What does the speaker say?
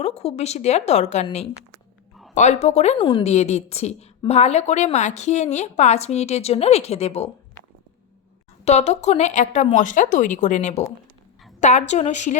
খুব বেশি দেওয়ার দরকার নেই। অল্প করে নুন দিয়ে দিচ্ছি। ভালো করে মাখিয়ে নিয়ে 5 মিনিটের জন্য রেখে দেব। ততক্ষণে একটা মশলা তৈরি করে নেব। তার জন্য শিলে